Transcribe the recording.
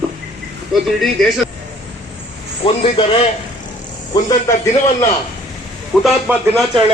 ಇವತ್ತು ಇಡೀ ದೇಶ ಕೊಂದಿದ್ದಾರೆ. ಕೊಂದಂತ ದಿನವನ್ನ ಹುತಾತ್ಮ ದಿನಾಚರಣೆ.